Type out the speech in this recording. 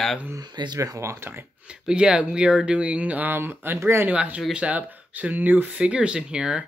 It's been a long time. But yeah, we are doing a brand new action figure setup, some new figures in here.